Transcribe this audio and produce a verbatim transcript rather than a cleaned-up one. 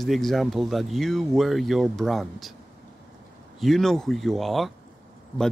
The example that you were your brand. You know who you are, but